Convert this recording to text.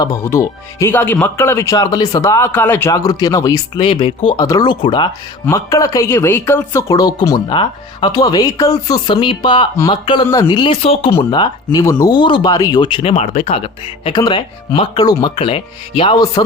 ಬಹುದು. ಹೀಗಾಗಿ ಮಕ್ಕಳ ವಿಚಾರದಲ್ಲಿ ಸದಾಕಾಲ ಜಾಗೃತಿಯನ್ನು ವಹಿಸಲೇಬೇಕು. ಅದರಲ್ಲೂ ಕೂಡ ಮಕ್ಕಳ ಕೈಗೆ ವೆಹಿಕಲ್ಸ್ ಕೊಡೋಕ್ಕೂ ಮುನ್ನ ಅಥವಾ ವೆಹಿಕಲ್ಸ್ ಸಮೀಪ ಮಕ್ಕಳನ್ನ ನಿಲ್ಲಿಸೋಕ್ಕೂ ಮುನ್ನ ನೀವು 100 ಬಾರಿ ಯೋಚನೆ ಮಾಡಬೇಕಾಗತ್ತೆ. ಯಾಕಂದ್ರೆ ಮಕ್ಕಳು ಮಕ್ಕಳೇ, ಯಾವ.